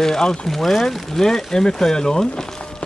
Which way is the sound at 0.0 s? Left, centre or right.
Centre.